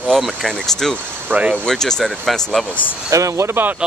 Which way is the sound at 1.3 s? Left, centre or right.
Right.